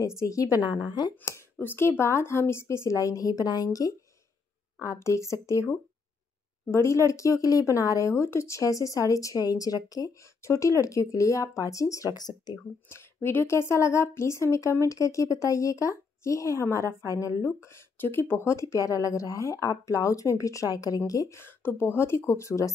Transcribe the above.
ऐसे ही बनाना है। उसके बाद हम इस पर सिलाई नहीं बनाएंगे। आप देख सकते हो, बड़ी लड़कियों के लिए बना रहे हो तो 6 से 6.5 इंच रखें, छोटी लड़कियों के लिए आप 5 इंच रख सकते हो। वीडियो कैसा लगा प्लीज़ हमें कमेंट करके बताइएगा। ये है हमारा फाइनल लुक जो कि बहुत ही प्यारा लग रहा है। आप ब्लाउज में भी ट्राई करेंगे तो बहुत ही खूबसूरत।